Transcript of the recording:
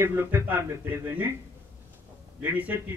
Développé par le prévenu, le ministère public.